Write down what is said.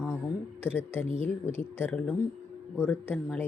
ஆகும். திருத்தணியில் உதித்தருளும் ஒருத்தன் மலை.